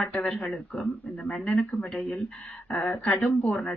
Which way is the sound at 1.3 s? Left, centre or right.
Left.